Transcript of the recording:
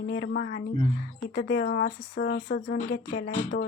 निरमा आणि इथं देव असं सजवून घेतलेला आहे. तो.